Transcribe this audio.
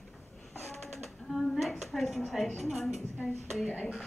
Our next presentation, I think, is going to be a